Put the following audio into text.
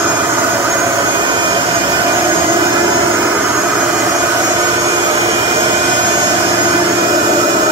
(no speech)